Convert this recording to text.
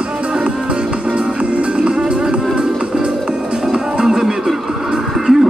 3000m。9